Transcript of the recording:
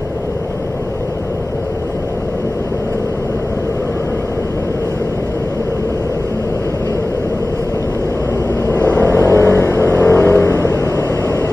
(no speech)